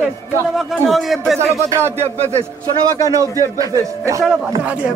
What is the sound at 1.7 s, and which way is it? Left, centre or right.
Speech, right.